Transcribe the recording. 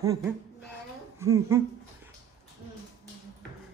No.